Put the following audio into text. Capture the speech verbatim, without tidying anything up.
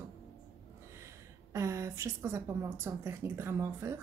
Wszystko za pomocą technik dramowych.